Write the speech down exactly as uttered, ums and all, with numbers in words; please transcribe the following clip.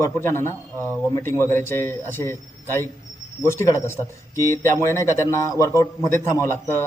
भरपूर जणांना वॉमिटिंग वगैरेचे असे काही गोष्टी घडत असतात की त्यामुळे नाही का त्यांना वर्कआउटमध्येच थांबावं लागतं.